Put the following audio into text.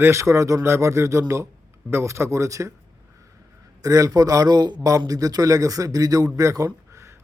Rest করার জন্য ড্রাইভারদের জন্য ব্যবস্থা করেছে। রেলপথ আরও বাম দিক দিয়ে চলে গেছে, ব্রিজে উঠবে এখন।